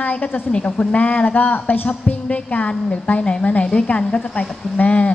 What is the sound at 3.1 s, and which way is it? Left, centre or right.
A woman's voice, left.